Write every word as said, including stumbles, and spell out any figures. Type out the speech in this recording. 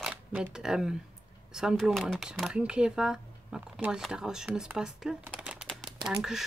Mit ähm, Sonnenblumen und Marienkäfer. Mal gucken, was ich daraus Schönes bastel. Dankeschön.